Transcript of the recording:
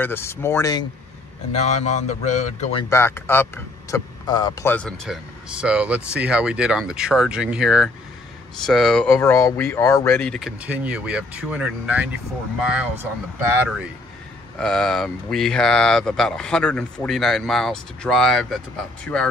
This morning, and now I'm on the road going back up to Pleasanton. So let's see how we did on the charging here. So overall, we are ready to continue. We have 294 miles on the battery. We have about 149 miles to drive. That's about 2 hours.